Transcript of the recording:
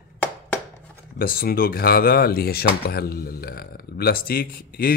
بالصندوق هذا اللي هي شنطة البلاستيك.